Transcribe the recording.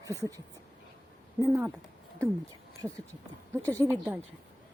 Що случится. Не надо думати, що случится. Лучше живіть дальше.